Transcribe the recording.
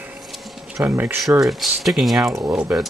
Trying to make sure it's sticking out a little bit.